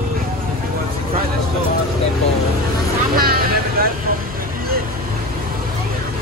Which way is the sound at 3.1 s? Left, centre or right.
Right.